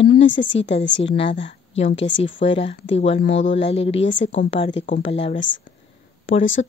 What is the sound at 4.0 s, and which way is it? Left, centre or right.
Speech, left.